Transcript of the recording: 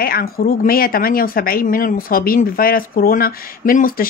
عن خروج 178 من المصابين بفيروس كورونا من مستشفى.